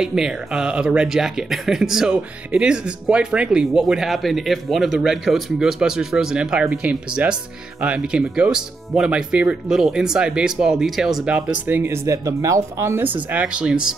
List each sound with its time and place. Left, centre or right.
0.0 s speech: centre
11.6 s speech: right